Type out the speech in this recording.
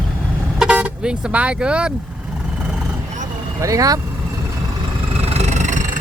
วิ่งสบายเกิน สวัสดีครับ